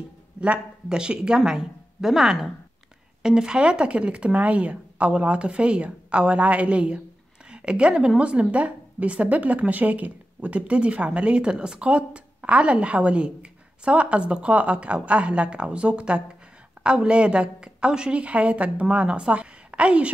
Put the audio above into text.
لا، ده شيء جمعي. بمعنى إن في حياتك الاجتماعية أو العاطفية أو العائلية الجانب المظلم ده بيسبب لك مشاكل، وتبتدي في عملية الإسقاط على اللي حواليك، سواء أصدقائك أو أهلك أو زوجتك أولادك أو شريك حياتك، بمعنى أصح أي.